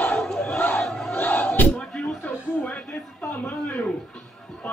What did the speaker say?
Só que o seu cu é desse tamanho.